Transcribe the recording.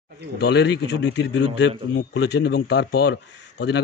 দলেরই কিছু নীতির বিরুদ্ধে মুখ খুলেছেন এবং তারপর কদিন আগে।